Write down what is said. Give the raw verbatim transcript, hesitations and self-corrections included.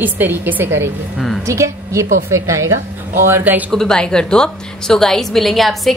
इस तरीके से करेंगे, ठीक है, ये परफेक्ट आएगा। और गाइस को भी बाय कर दो। सो गाइस मिलेंगे आपसे।